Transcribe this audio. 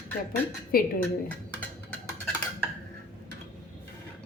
ते आपण फेटून घेऊया.